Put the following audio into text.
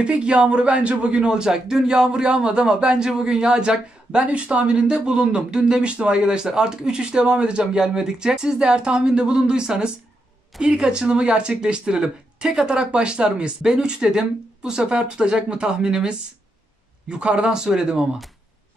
Epik yağmuru bence bugün olacak. Dün yağmur yağmadı ama bence bugün yağacak. Ben 3 tahmininde bulundum. Dün demiştim arkadaşlar. Artık 3-3 devam edeceğim gelmedikçe. Siz de eğer tahminde bulunduysanız ilk açılımı gerçekleştirelim. Tek atarak başlar mıyız? Ben 3 dedim. Bu sefer tutacak mı tahminimiz? Yukarıdan söyledim ama.